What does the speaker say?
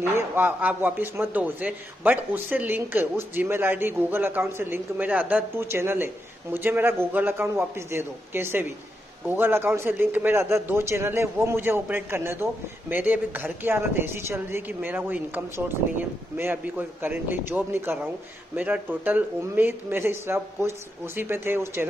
नहीं है, आप वापस मत दो उसे, बट उससे लिंक, उस जीमेल ID Google account से लिंक मेरे अदर 2 चैनल है, मुझे मेरा गूगल अकाउंट वापस दे दो कैसे भी। गूगल अकाउंट से लिंक मेरा अदर 2 चैनल है, वो मुझे ऑपरेट करने दो। मेरे अभी घर की हालत ऐसी चल रही है कि मेरा कोई इनकम सोर्स नहीं है, मैं अभी कोई करेंटली जॉब नहीं कर रहा हूँ। मेरा टोटल उम्मीद, मेरे सब कुछ उसी पे थे, उस चैनल।